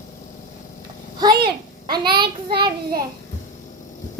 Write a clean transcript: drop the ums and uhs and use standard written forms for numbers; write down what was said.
Hayır. Anne kızar bize.